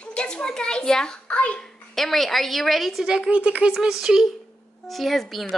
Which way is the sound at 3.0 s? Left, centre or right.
Centre.